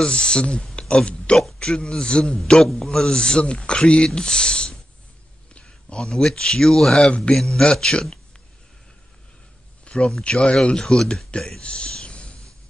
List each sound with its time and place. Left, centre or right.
0.0 s a man's voice: centre
9.8 s a man's voice: centre
11.6 s a sound: centre